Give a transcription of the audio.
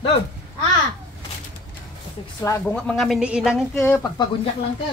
Dog. Slago nga mga miniinang ke, pagpagunyak lang ke.